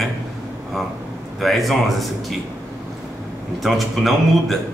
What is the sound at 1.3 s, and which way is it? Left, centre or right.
A man's voice, centre.